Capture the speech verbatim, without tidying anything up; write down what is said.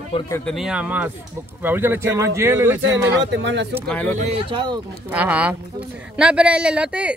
Porque tenía más. Ahorita le eché más hielo y le eché más. El elote, más el azúcar que le he echado. Como que Ajá. No, pero el elote.